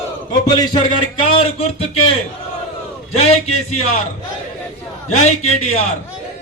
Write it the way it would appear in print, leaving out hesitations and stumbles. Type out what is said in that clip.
కొప్పుల ఈశ్వర్ గారి కారు గుర్తుకే. జై కేసీఆర్, జై కేటీఆర్.